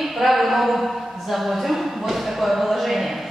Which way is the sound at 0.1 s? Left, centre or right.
Centre.